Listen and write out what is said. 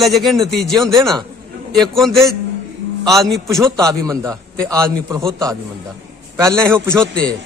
जेह्के नतीजे होंदे ना, इक होंदे आदमी पछोता बी मंदा ते आदमी भलखोता बी मंदा। पैह्लें हे ओह् पछोते।